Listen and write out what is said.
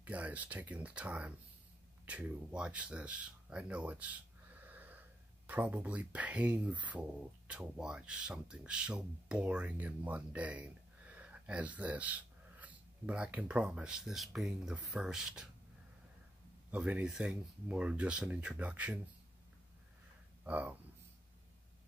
Guys taking the time to watch this. I know it's probably painful to watch something so boring and mundane as this, but I can promise this being the first of anything, more of just an introduction.